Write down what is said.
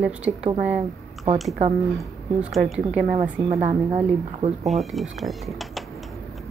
Lipstick तो मैं बहुत ही कम यूज़ करती हूँ, क्योंकि मैं वसीम बादामी का लिप ग्लॉस बहुत यूज़ करती हूँ।